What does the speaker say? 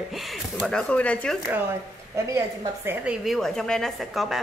Chị Mập đã khui ra trước rồi. Và bây giờ chị Mập sẽ review ở trong đây nó sẽ có bao.